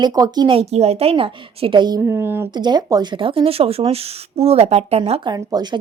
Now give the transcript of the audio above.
কি নাই কী হয়, তাই না? সেটাই। তো যাই হোক, পয়সাটাও কিন্তু সবসময় পুরো ব্যাপারটা না, কারণ পয়সা।